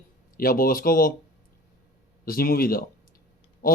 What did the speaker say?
Я обов'язково зніму відео.